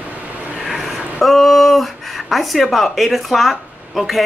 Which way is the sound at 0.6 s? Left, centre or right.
Centre.